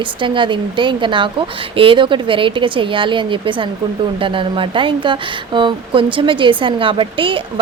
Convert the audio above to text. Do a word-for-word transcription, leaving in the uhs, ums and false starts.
ఇష్టంగా తింటే ఇంకా నాకు ఏదో ఒకటి వెరైటీగా చెయ్యాలి అని చెప్పేసి అనుకుంటూ ఉంటాను అనమాట. ఇంకా కొంచెమే చేశాను కాబట్టి.